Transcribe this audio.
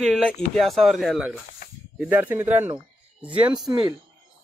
लिहिलेल्या इतिहासावर द्यायला लागला. विद्यार्थी मित्रांनो, जेम्स मिल.